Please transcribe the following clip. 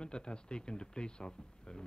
That has taken the place of